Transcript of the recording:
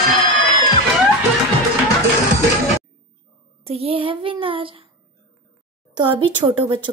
तो ये है विनर। तो अभी छोटों बच्चों।